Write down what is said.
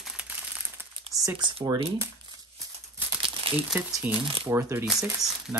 640, 815, 436,